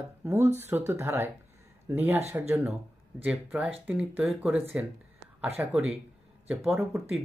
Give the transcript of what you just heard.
মূল স্রোতধারায় নিয়ে আসার জন্য যে প্রয়াস তিনি তৈরি করেছেন, আশা করি যে পরবর্তী।